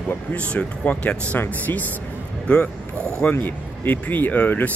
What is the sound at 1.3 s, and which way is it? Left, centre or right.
Speech, left.